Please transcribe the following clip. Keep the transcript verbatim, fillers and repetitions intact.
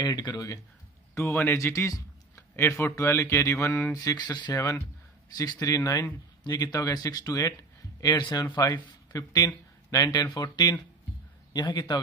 Add करोगे। Two one as it is, eight four twelve, carry one, six seven six three nine, ये कितना हो गया six two eight, eight seven five fifteen, nine ten fourteen, यहाँ कितना हो गया?